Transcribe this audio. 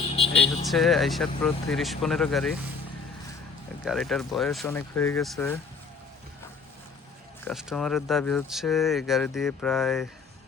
এই হচ্ছে আইশার প্রো 3015 গাড়ি। গাড়িটার বয়স অনেক হয়ে গেছে। কাস্টমারের দাবি হচ্ছে এই গাড়ি দিয়ে প্রায়